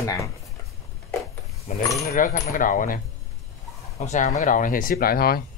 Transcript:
Nặng. Mình để đứng nó rớt hết mấy cái đồ anh em. Không sao, mấy cái đồ này thì ship lại thôi.